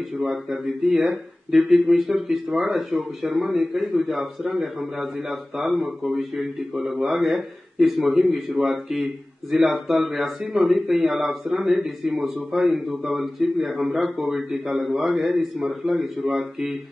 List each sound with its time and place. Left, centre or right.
0.2 s a man's voice: centre